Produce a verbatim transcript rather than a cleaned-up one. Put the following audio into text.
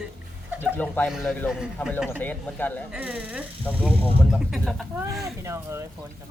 ดึกลงไปมันเลยลงถ้าไม่ลงก็เซตเหมือนกันแหล้ว เออ ต้องลงออกมันแบบกินเลย พี่น้องเอ้ยฝน